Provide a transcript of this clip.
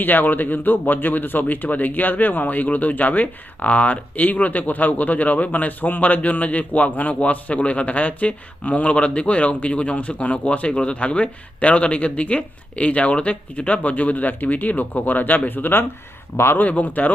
জায়গাগুলোতে কিন্তু বজ্রবিদ্যুৎ সহ বৃষ্টিপাত এগিয়ে আসবে এবং এইগুলোতেও যাবে। আর এইগুলোতে কোথাও কোথাও যেটা হবে, মানে সোমবারের জন্য যে ঘন কুয়াশা সেগুলো এখানে দেখা যাচ্ছে। মঙ্গলবারের দিকেও এরকম কিছু কিছু অংশে ঘন কুয়াশা এগুলোতে থাকবে। 13 তারিখের দিকে এই জায়গাগুলোতে কিছুটা বজ্রবিদ্যুৎ অ্যাক্টিভিটি লক্ষ্য করা যাবে। সুতরাং 12 এবং 13।